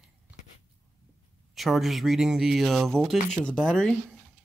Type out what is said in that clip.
Charger's reading the voltage of the battery.